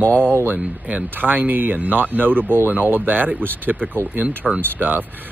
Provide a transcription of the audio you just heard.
Small and tiny and not notable and all of that. It was typical intern stuff.